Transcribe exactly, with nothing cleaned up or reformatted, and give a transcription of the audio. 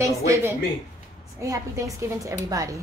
Thanksgiving. Say happy Thanksgiving to everybody.